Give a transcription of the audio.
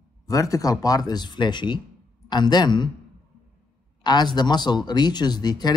Vertical part is fleshy, and then as the muscle reaches the